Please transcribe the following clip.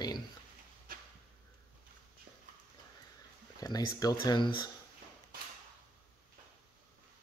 Got nice built-ins.